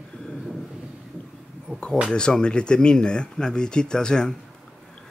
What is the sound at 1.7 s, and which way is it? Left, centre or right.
Speech, left.